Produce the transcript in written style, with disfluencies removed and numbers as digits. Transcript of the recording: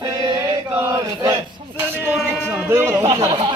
どういうこと？